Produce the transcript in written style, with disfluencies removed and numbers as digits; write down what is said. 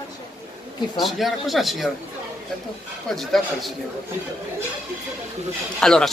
Chi fa? Signora, cos'è, signora? È un po' agitata la signora. Allora,